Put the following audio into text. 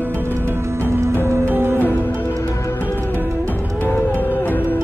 (no speech)